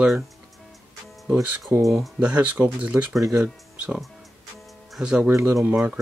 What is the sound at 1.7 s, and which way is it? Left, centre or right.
Speech, right.